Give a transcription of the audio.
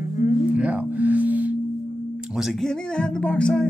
Yeah. Was it Guinea that had the bauxite?